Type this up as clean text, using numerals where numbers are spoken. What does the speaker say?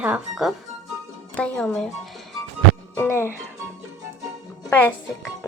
Гавкав. Та йомаю. Не. Песик.